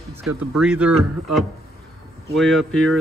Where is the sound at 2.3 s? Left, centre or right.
Centre.